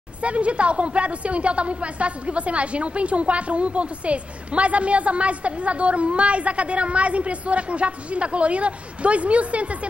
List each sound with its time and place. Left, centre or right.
0.2 s a woman's voice: right